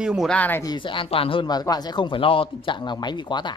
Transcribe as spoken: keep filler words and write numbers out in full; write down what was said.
u một A này thì sẽ an toàn hơn và các bạn sẽ không phải lo tình trạng là máy bị quá tải.